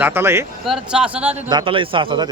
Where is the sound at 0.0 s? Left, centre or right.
Centre.